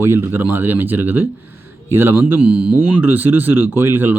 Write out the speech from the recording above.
கோயில் இருக்கிற மாதிரி அமைச்சிருக்குது. இதில் வந்து 3 சிறு சிறு கோயில்கள்.